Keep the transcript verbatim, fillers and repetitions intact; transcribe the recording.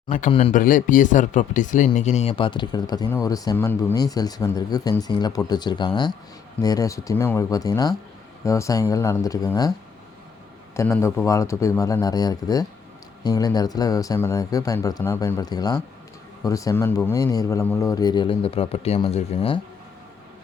வணக்கம் நண்பர்களே, பிஎஸ்ஆர் ப்ராப்பர்ட்டிஸில் இன்றைக்கி நீங்கள் பார்த்துருக்கிறது பார்த்தீங்கன்னா ஒரு செம்மண் பூமி சேல்ஸுக்கு வந்திருக்கு. ஃபென்சிங்கில் போட்டு வச்சுருக்காங்க. இந்த ஏரியா சுற்றியுமே உங்களுக்கு பார்த்தீங்கன்னா விவசாயங்கள் நடந்துட்டுருக்குங்க. தென்னந்தோப்பு, வாழைத்தோப்பு இது மாதிரிலாம் நிறையா இருக்குது. நீங்களும் இந்த இடத்துல விவசாயம் பண்ணுறதுக்கு பயன்படுத்தினா பயன்படுத்திக்கலாம். ஒரு செம்மண் பூமி, நீர்வளமுள்ள ஒரு ஏரியாவில் இந்த ப்ராப்பர்ட்டி அமைஞ்சிருக்குங்க.